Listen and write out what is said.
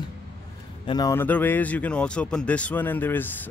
And now another way is you can also open this one, and there is